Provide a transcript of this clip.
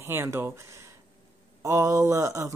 Handle all of